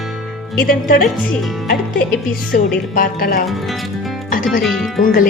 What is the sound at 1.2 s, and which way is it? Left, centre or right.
Speech, centre.